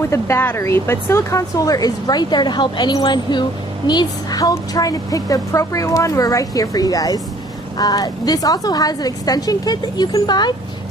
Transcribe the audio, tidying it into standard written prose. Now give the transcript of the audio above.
With a battery, but Silicon Solar is right there to help anyone who needs help trying to pick the appropriate one. We're right here for you guys. This also has an extension kit that you can buy.